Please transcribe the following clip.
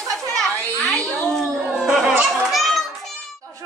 快出来！哎呦！